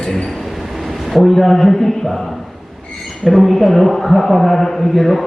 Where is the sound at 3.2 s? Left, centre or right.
Centre.